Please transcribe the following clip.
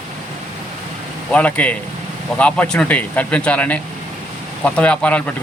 వాళ్ళకి ఒక ఆపర్చునిటీ కల్పించాలని, కొత్త వ్యాపారాలు పెట్టుకు.